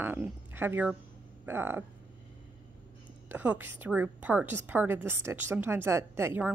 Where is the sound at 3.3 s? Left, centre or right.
Centre.